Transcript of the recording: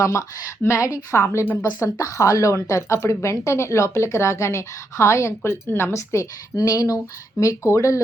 Maddy family members అంతా హాల్లో ఉంటారు. అప్పుడు వెంటనే లోపలికి రాగానే, హాయ్ అంకుల్, నమస్తే, నేను మీ కోడళ్ళు.